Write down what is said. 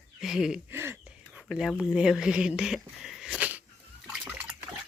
แล้วมือแม่พื้นเนี่ย